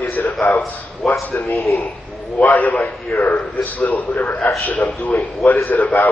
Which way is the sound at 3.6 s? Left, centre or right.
Left.